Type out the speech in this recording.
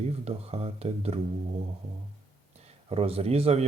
До хати другого. Розрізав.